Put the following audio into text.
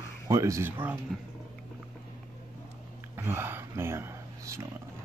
What is his problem? Man, snow.